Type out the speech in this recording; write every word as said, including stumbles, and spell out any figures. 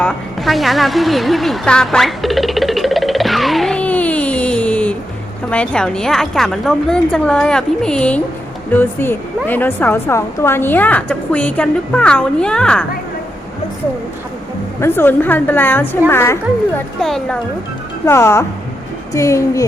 ถ้างั้นอ่ะพี่หมิงพี่หมิงตามไป นี่ทำไมแถวเนี้ยอากาศมันร่มรื่นจังเลยอ่ะพี่หมิง ดูสิไดโนเสาร์สองตัวเนี้ยจะคุยกันหรือเปล่าเนี่ย ไม่มันมันสูญพันธุ์ไปแล้ว มันสูญพันธุ์ไปแล้วใช่ไหม แล้วมันก็เหลือแต่หนัง หรอ จริงดิ